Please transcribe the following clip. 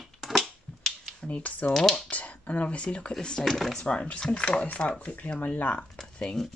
I need to sort. And then obviously look at the state of this. Right, I'm just going to sort this out quickly on my lap, I think.